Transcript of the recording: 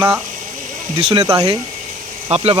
दिसून येत आहे. आपल्या.